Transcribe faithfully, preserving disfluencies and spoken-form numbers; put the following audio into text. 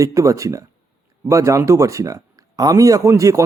দেখতে পাচ্ছি না বা জানতেও পারছি না। আমি এখন যে।